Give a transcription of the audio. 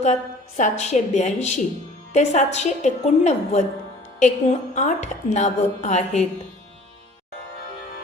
782 ते 789 एकूण 8 नावं आहेत.